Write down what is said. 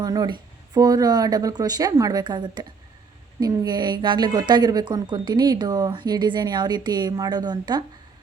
ನೋಡಿ, 4 double crochet ಮಾಡಬೇಕಾಗುತ್ತೆ. ನಿಮಗೆ ಈಗಾಗಲೇ ಗೊತ್ತಾಗಿರಬೇಕು ಅಂದ್ಕೊತೀನಿ ಇದು ಈ ಡಿಸೈನ್ ಯಾವ ರೀತಿ ಮಾಡೋದು ಅಂತ.